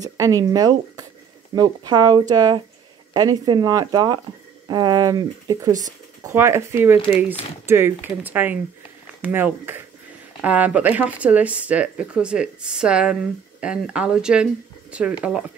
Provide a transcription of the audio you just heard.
Any milk, milk powder, anything like that, because quite a few of these do contain milk, but they have to list it because it's an allergen to a lot of